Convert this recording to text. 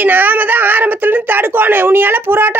நாம தான் ஆரம்பத்துல இருந்து தடுக்கணும். உனியால புரோட்டா.